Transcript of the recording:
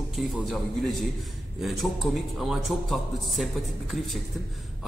Keyif alacağı ve güleceği, çok komik ama çok tatlı, sempatik bir klip çektim.